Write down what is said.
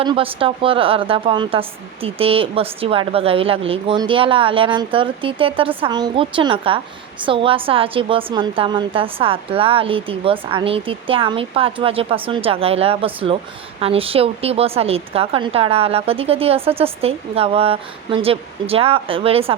पण बसस्टॉपवर अर्धा पाऊण तास तिथे बसची वाट बघावी लागली. गोंदियाला आल्यानंतर तिथे तर सांगूच नका. 6:15ची बस म्हणता म्हणता 7ला आली ती बस आणि तिथे आम्ही 5 वाजेपासून जागायला बसलो आणि शेवटी बस आली. इतका कंटाळा आला. कधी कधी असंच असते गावा, म्हणजे ज्या वेळेस.